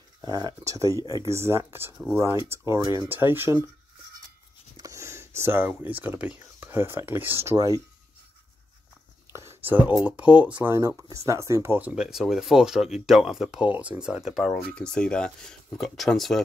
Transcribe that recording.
To the exact right orientation. So it's got to be perfectly straight so that all the ports line up, because that's the important bit. So with a four-stroke, you don't have the ports inside the barrel. You can see there we've got transfer